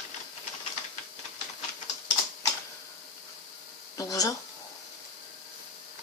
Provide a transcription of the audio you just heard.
누구죠?